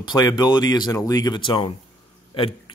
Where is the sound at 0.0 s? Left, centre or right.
Centre.